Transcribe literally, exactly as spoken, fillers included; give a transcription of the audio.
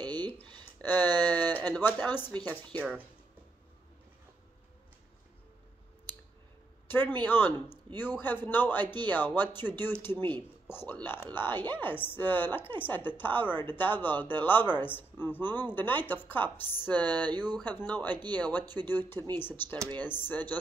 Uh, and what else we have here? Turn me on. You have no idea what you do to me. Oh la la, yes. Uh, like I said, the Tower, the Devil, the Lovers, mm-hmm. The Knight of Cups. Uh, you have no idea what you do to me, Sagittarius. Uh, just